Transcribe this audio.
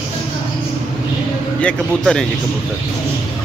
ये कबूतर हैं, ये कबूतर।